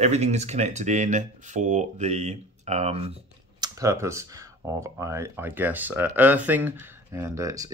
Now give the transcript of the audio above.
Everything is connected in for the purpose of, I guess, earthing, and it's